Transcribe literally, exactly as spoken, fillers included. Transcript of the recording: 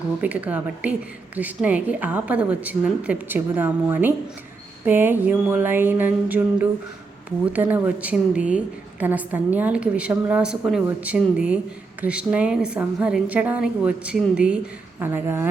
గోపిక కాబట్టి కృష్ణయ్యకి ఆపద వచ్చిందని చెబుదాము అని పేయుములైనంజుండు పూతన వచ్చింది, తన స్తన్యాలకి విషం రాసుకొని వచ్చింది, కృష్ణయ్యని సంహరించడానికి వచ్చింది అనగా.